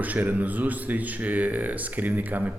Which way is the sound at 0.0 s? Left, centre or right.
Right.